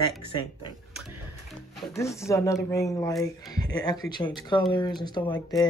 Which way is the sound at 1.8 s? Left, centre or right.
Centre.